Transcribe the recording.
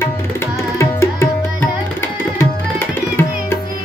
आजा बलम परदेसी।